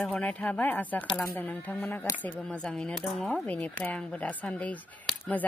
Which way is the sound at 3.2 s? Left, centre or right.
Centre.